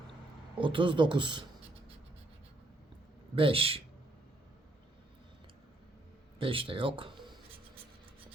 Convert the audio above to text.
39. 5. 5 de yok.